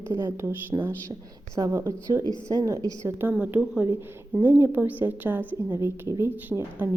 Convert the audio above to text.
Душ наших. Слава Отцю і Сину, і Святому Духові, і нині повсякчас, і на віки вічні. Амінь.